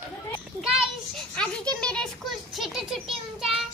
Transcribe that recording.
Guys, आज चाहिँ मेरो स्कुल छिटो छुट्टी हुन्छ।